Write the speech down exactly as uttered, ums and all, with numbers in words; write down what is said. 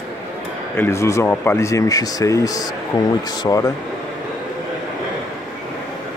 Eles usam a Pales M X seis com Ixora.